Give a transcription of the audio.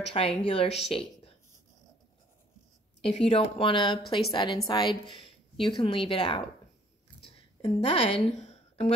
Triangular shape. If you don't want to place that inside, you can leave it out. And then I'm going